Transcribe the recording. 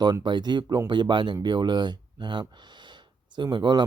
ตนไปที่โรงพยาบาลอย่างเดียวเลยนะครับ ซึ่งมันก็ลำ